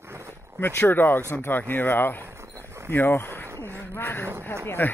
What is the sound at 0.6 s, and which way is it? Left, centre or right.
Speech, left.